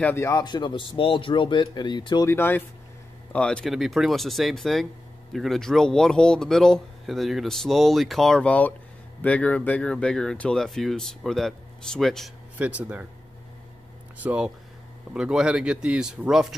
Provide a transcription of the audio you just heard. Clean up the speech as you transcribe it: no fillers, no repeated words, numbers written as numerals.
Have the option of a small drill bit and a utility knife. It's going to be pretty much the same thing. You're going to drill one hole in the middle, and then you're going to slowly carve out bigger and bigger and bigger until that fuse or that switch fits in there. So I'm going to go ahead and get these rough.